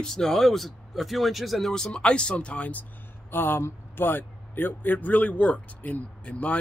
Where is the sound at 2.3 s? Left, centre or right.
Left.